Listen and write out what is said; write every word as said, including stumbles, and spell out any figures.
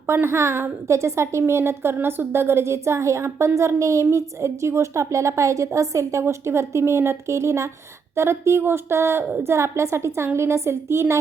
पण हां, त्याच्यासाठी मेहनत करणंसुद्धा गरजेचं आहे. आपण जर नेहमीच जी गोष्ट आपल्याला पाहिजेत असेल त्या गोष्टीवरती मेहनत केली ना, तर ती गोष्ट जर आपल्यासाठी चांगली नसेल, ती नाही.